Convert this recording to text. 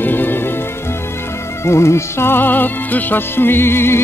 Un sat Jasmin.